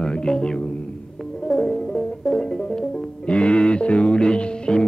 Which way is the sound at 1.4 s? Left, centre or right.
Centre.